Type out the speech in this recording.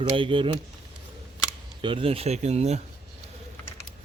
Şurayı görün. Gördüğün şeklinde.